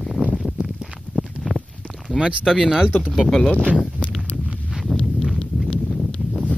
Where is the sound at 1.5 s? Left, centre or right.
Left.